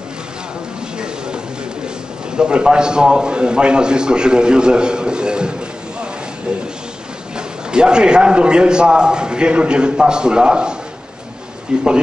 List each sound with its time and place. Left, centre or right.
2.3 s a man's voice: right
7.3 s a man's voice: right